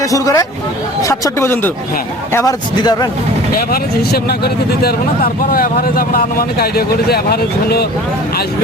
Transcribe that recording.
শুরু করে 67 পর্যন্ত। হ্যাঁ। এভারেজ দিতে পারবেন? এভারেজ হিসেব না করে তো দিতে পারবো না, তারপরও এভারেজ আমরা আনুমানিক আইডিয়া করি যে এভারেজ হলো আসবে।